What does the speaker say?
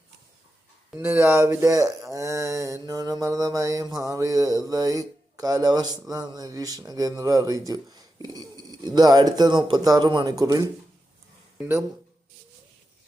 ഇന്ന് രാവിലെ ന്യൂനമർദ്ദമായി മാറിയതായി കാലാവസ്ഥാ നിരീക്ഷണ കേന്ദ്രം അറിയിച്ചു. ഇത് അടുത്ത 36 മണിക്കൂറിൽ വീണ്ടും.